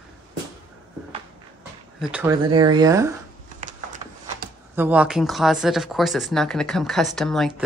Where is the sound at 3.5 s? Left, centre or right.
Right.